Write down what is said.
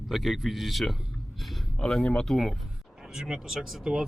Tak jak widzicie, ale nie ma tłumów. Sprawdzimy też, jak sytuacja.